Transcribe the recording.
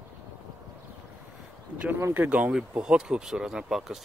German के गांव भी बहुत खूबसूरत हैं पाकिस्तान।